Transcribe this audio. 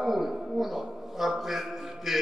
1, 1, parte il